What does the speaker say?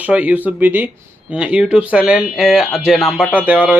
Yusuf BD YouTube channel যে নাম্বারটা দেওয়া রয়েছে।